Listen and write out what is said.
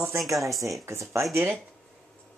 Oh, thank God I saved, because if I didn't,